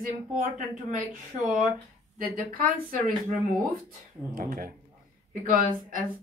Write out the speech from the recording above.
It's important to make sure that the cancer is removed. Okay. Because as